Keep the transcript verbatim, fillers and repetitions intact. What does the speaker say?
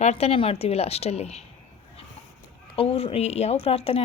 ಪ್ರಾರ್ಥನೆ ಮಾಡ್ತೀವಿ ಲಾಸ್ಟಲ್ಲಿ. ಅವರು ಯಾವ ಪ್ರಾರ್ಥನೆ.